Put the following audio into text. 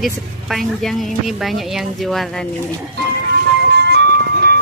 Di sepanjang ini banyak yang jualan ini.